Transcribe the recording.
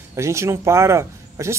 A gente não para, a gente